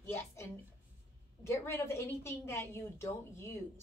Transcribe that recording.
Yes, and get rid of anything that you don't use.